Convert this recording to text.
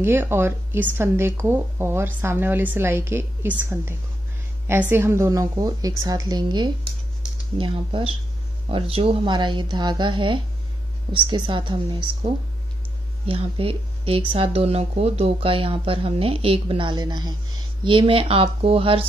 और इस फंदे को और सामने वाली सिलाई के इस फंदे को ऐसे हम दोनों को एक साथ लेंगे यहाँ पर, और जो हमारा ये धागा है उसके साथ हमने इसको यहाँ पे एक साथ दोनों को दो का यहाँ पर हमने एक बना लेना है। ये मैं आपको हर